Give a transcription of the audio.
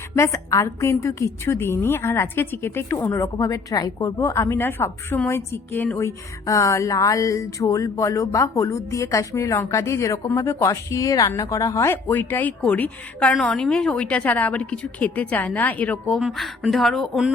ব্যাস, আর কিন্তু কিচ্ছু দিইনি। আর আজকে চিকেনটা একটু অন্যরকমভাবে ট্রাই করব। আমি না সবসময় চিকেন ওই লাল ঝোল বলো বা হলুদ দিয়ে কাশ্মীরি লঙ্কা দিয়ে যেরকমভাবে কষিয়ে রান্না করা হয় ওইটাই করি, কারণ অনিমেষ ওইটা ছাড়া আবার কিছু খেতে চায় না। এরকম ধরো অন্য।